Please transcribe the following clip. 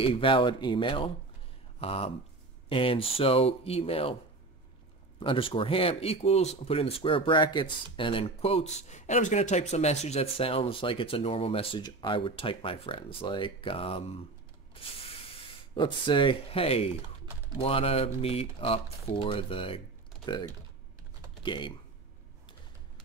A valid email. And so email underscore ham equals, I'll put in the square brackets and then quotes, and I'm just going to type some message that sounds like it's a normal message I would type my friends. Like, let's say, hey, want to meet up for the game.